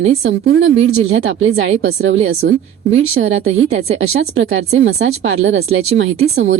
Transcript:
संपूर्ण बीड जिल्ह्यात आपले जाळे पसरवले असून बीड शहरातही त्याचे अशाच प्रकारचे मसाज पार्लर असल्याची माहिती समोर.